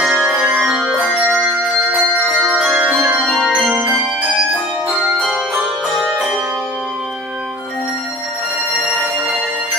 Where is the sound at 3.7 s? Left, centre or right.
Centre.